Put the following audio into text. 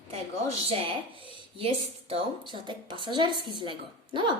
Tego, że jest to statek pasażerski z Lego. No dobra.